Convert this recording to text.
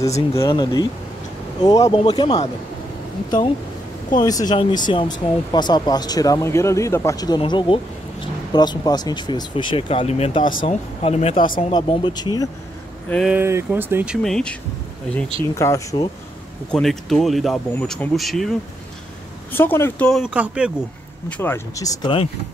Vezes engana ali, ou a bomba queimada. Então, com isso já iniciamos com o passo a passo, tirar a mangueira ali, da partida não jogou. O próximo passo que a gente fez foi checar a alimentação. A alimentação da bomba tinha, coincidentemente, a gente encaixou o conector ali da bomba de combustível. Só conectou e o carro pegou. A gente falou, ah, gente, estranho.